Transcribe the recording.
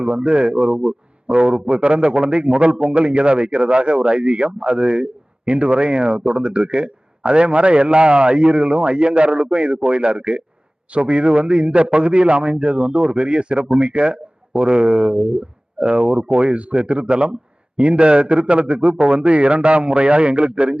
வந்து ஒரு ஒரு பிறந்த குழந்தைக்கு முதல் பொங்கல் இங்கதான் வைக்கிறதாக ஒரு ஐதீகம். அது இன்று வரையும் தொடர்ந்துட்டு இருக்கு. அதே மாதிரி எல்லா ஐயர்களும் ஐயங்காரர்களுக்கும் இது கோயிலா இருக்கு. ஸோ இது வந்து இந்த பகுதியில் அமைஞ்சது வந்து ஒரு பெரிய சிறப்புமிக்க ஒரு ஒரு கோயில் திருத்தலம். இந்த திருத்தலத்துக்கு இப்போ வந்து இரண்டாம் முறையாக எங்களுக்கு தெரிஞ்சு.